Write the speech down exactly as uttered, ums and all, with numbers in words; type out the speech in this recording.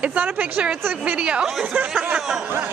It's not a picture, it's a video. Oh, it's a video.